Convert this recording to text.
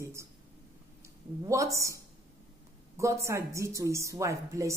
What Godstime did to his wife, Blessing.